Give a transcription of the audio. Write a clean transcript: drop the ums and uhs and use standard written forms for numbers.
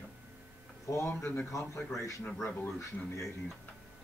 Formed in the conflagration of revolution in the 18th.